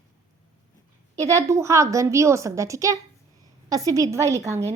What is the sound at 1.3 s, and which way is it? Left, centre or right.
A woman's voice, centre.